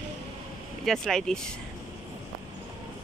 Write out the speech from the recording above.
Just like this.